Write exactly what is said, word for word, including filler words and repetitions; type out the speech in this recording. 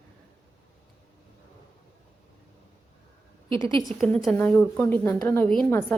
ಈ ರೀತಿ ಚಿಕನ್ನ ಚೆನ್ನಾಗಿ ಹುರ್ಕೊಂಡಿದ ನಂತರ ನಾವೇನು ಮಸಾಲೆ.